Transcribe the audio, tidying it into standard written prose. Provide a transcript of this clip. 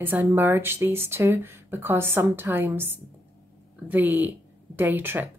is I merge these two, because sometimes the day trip